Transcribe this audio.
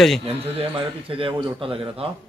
जी। जैसे जो हमारे पीछे जो है वो जोटा लग रहा था।